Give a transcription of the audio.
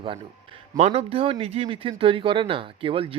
জীবাণু। মানবদেহ নিজেই মিথেন তৈরি করে না, কেবল।